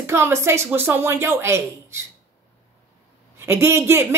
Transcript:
Conversation with someone your age. And then get mad.